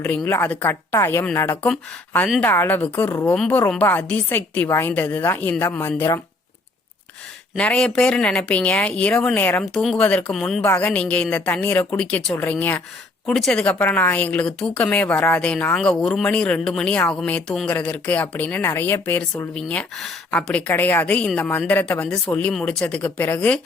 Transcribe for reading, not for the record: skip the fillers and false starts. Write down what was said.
சொல்கிறீங்களோ அது கட்டாயம் நடக்கும். அந்த அளவுக்கு ரொம்ப ரொம்ப அதிசக்தி வாய்ந்தது தான் இந்த மந்திரம். நிறைய பேர் நினைப்பீங்க, இரவு நேரம் தூங்குவதற்கு முன்பாக நீங்கள் இந்த தண்ணீரை குடிக்க சொல்கிறீங்க, குடித்ததுக்கப்புறம் எங்களுக்கு தூக்கமே வராது, நாங்கள் 1 மணி 2 மணி ஆகுமே தூங்குறதற்கு அப்படின்னு நிறைய பேர் சொல்வீங்க. அப்படி கிடையாது. இந்த மந்திரத்தை வந்து சொல்லி முடித்ததுக்கு பிறகு